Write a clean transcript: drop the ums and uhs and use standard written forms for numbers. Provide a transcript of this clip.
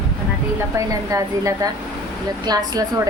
पण आता हिला पहिल्यांदा आज हिला आता हिला क्लासला सोडायचं.